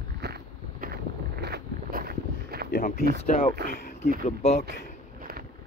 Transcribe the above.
Yeah, I'm peaced out. Keep the buck.